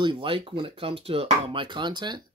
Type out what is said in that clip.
Like when it comes to my content.